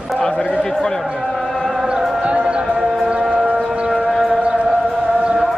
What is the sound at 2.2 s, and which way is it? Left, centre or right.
Music, right.